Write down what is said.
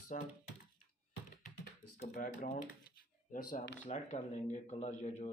इसका बैकग्राउंड जैसे हम सेलेक्ट कर लेंगे कलर, ये जो।